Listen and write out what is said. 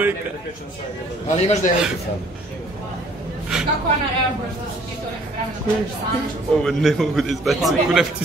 Ali imaš devojku sad. Kako ona reaguje što si ti toliko vremena provodiš sama? Ovo ne mogu da izbacim, kunem ti.